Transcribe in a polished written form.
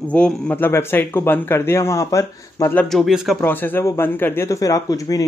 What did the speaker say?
वो मतलब वेबसाइट को बंद कर दिया वहाँ पर, मतलब जो भी उसका प्रोसेस है वो बंद कर दिया, तो फिर आप कुछ भी नहीं।